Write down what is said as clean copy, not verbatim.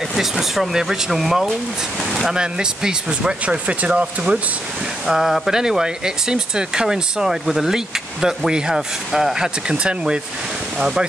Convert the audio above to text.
If this was from the original mould and then this piece was retrofitted afterwards. But anyway, it seems to coincide with a leak that we have had to contend with, both.